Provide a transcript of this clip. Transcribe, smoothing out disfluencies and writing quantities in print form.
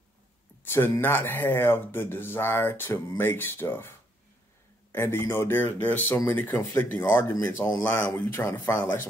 To not have the desire to make stuff. And, you know, there's so many conflicting arguments online when you're trying to find like some